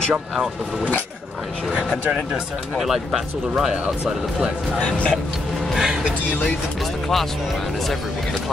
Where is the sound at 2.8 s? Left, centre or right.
Centre.